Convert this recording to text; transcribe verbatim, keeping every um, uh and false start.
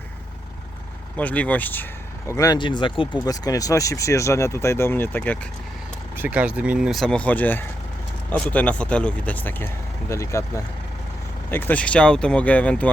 Możliwość oględzin, zakupu bez konieczności przyjeżdżania tutaj do mnie, tak jak przy każdym innym samochodzie. No tutaj na fotelu widać takie delikatne. Jak ktoś chciał, to mogę ewentualnie.